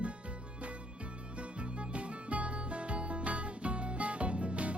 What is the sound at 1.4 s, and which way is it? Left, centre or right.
Music, right.